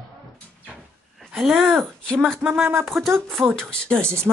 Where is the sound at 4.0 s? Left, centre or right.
Right.